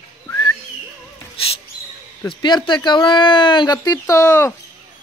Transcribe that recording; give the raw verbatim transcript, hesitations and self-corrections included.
Shh. Despierte, cabrón, gatito.